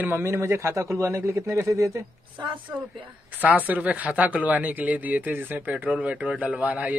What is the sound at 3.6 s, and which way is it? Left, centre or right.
Speech, centre.